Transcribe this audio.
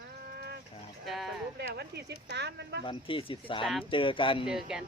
ครับ จ้า สรุปแล้ววันที่ 13 มันบ่ วันที่ 13 เจอกัน เจอกัน